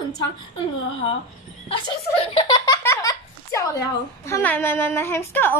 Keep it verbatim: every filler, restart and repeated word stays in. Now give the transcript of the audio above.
很长，嗯好，啊就是叫了。他买买买买 hamster.